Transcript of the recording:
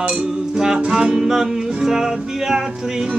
Alta hammamsa bi'atrin.